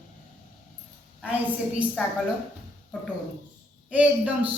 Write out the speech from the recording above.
આ છે પિસ્તા કલર પટોળું, એકદમ.